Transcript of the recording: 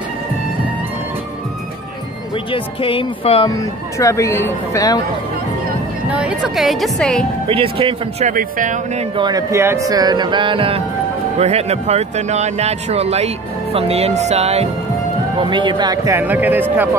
We just came from Trevi Fountain. No, it's okay. Just say. We just came from Trevi Fountain and going to Piazza Navona. We're hitting the Parthenon, natural light from the inside. We'll meet you back then. Look at this couple.